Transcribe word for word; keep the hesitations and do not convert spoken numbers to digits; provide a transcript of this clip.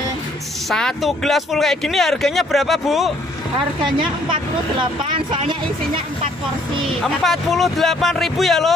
Satu gelas full kayak gini harganya berapa, Bu? Harganya empat puluh delapan, soalnya isinya empat porsi. empat puluh delapan ribu ya, Lur.